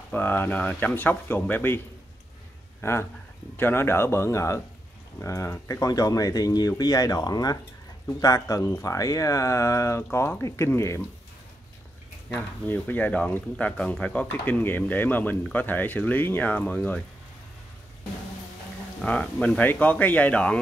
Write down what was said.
Và chăm sóc chồn baby cho nó đỡ bỡ ngỡ. Cái con chồn này thì nhiều cái giai đoạn á, chúng ta cần phải có cái kinh nghiệm nha. Nhiều cái giai đoạn chúng ta cần phải có cái kinh nghiệm để mà mình có thể xử lý nha mọi người. Đó, mình phải có cái giai đoạn.